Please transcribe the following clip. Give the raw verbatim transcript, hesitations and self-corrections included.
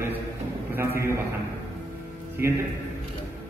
Pues han seguido bajando. Siguiente.